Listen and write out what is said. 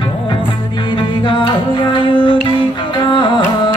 すりりがうやゆびら。